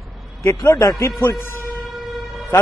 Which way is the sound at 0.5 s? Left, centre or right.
Left.